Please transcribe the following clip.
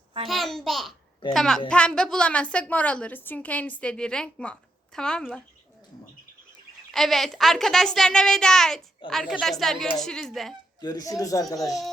Pembe. Pembe. Tamam, pembe bulamazsak mor alırız. Çünkü en istediği renk mor. Tamam mı? Evet, arkadaşlarına veda et. Arkadaşlar görüşürüz de. Görüşürüz arkadaşlar.